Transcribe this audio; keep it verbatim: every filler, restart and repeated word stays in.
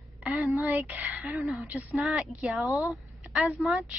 And like, I don't know, just not yell as much.